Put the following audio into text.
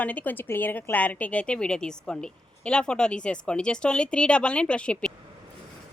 అనేది కొంచెం క్లియర్గా, క్లారిటీగా అయితే వీడియో తీసుకోండి. ఇలా ఫోటో తీసేసుకోండి. Just only 399 plus shipping.